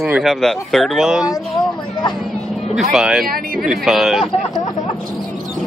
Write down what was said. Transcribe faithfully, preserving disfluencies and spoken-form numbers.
When we have that third one, Oh my god. We'll be fine. We'll be fine.